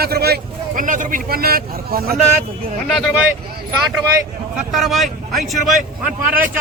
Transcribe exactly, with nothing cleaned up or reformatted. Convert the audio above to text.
रुपये, पन्नास रुपये, पन्नास, पन्नास, पन्नास रुपये, साठ रुपये, सत्तर रुपये, ऐंशी रुपये आणि पांढरे.